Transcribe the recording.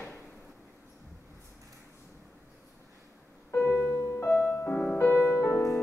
(no speech)